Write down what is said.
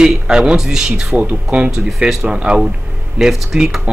I want this sheet 4 to come to the first one, I would left click.